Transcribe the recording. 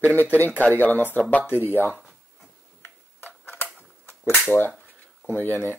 Per mettere in carica la nostra batteria. Questo è come viene.